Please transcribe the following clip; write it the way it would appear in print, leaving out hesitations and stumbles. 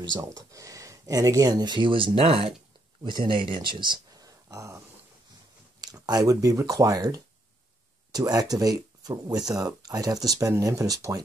Result. And again, if he was not within 8 inches, I would be required to activate I'd have to spend an impetus point.